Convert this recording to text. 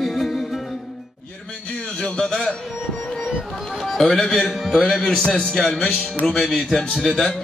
20. yüzyılda da öyle bir ses gelmiş Rumeli'yi temsil eden.